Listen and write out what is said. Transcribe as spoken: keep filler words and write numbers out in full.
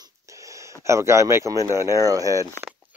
Have a guy make them into an arrowhead.